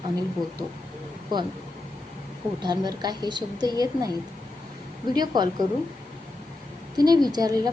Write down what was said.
अनिल बोलतो. पण ओठांवर काय हे शब्द येत नाहीत. व्हिडिओ कॉल करू? तिने विचारलेला.